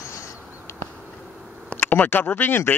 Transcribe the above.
Oh my God, we're being invaded.